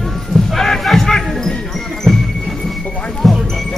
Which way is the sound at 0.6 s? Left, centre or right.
Centre.